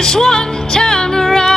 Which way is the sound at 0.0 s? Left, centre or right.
Centre.